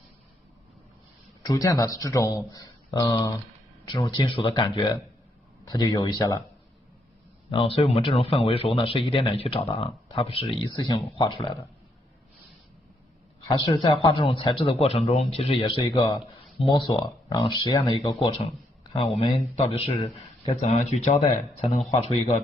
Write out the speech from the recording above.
逐渐的这种金属的感觉，它就有一些了。然后，所以我们这种氛围时候呢，是一点点去找的啊，它不是一次性画出来的。还是在画这种材质的过程中，其实也是一个摸索，然后实验的一个过程，看我们到底是该怎样去交代，才能画出一个。